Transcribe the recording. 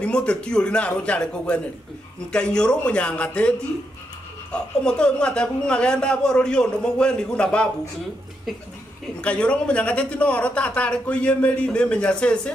Mote ki oria naroche are kogweneria. Nkainyora omonyangateti, omote oyo mwatebigwe ng'a genda abwo orori ondo mogwenigwe na babu. Nkainyora ng'a omonyangateti noro tata are koiyia emeri na emenyasese.